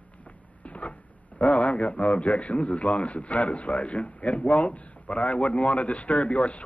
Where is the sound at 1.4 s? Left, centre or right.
Left.